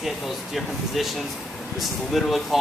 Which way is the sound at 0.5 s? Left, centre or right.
Centre.